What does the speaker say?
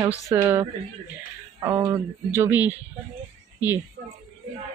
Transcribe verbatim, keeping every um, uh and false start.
उस और जो भी ये।